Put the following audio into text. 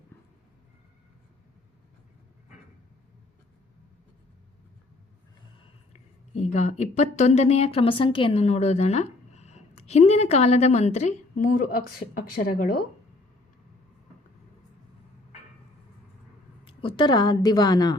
ಈಗ 21ನೆಯ ಕ್ರಮ ಸಂಖ್ಯೆಯನ್ನು ನೋಡೋಣ. ಹಿಂದಿನ ಕಾಲದ ಮಂತ್ರಿ, 3 ಅಕ್ಷರಗಳು. ಉತ್ತರ ದಿವಾನ.